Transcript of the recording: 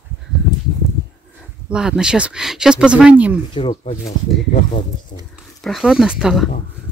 Ладно, сейчас позвоним. Ветерок поднялся, уже прохладно стало. Прохладно стало? А.